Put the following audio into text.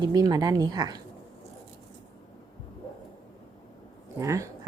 ริบบิ้นมาด้านนี้ค่ะ นะ